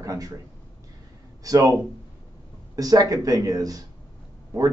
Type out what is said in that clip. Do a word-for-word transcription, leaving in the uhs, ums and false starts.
Country. So the second thing is we're